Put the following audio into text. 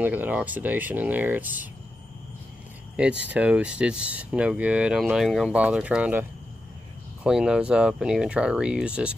Look at that oxidation in there. It's toast. It's no good. I'm not even going to bother trying to clean those up and even try to reuse this.